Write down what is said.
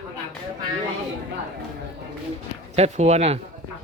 แท้ผัวน่ะ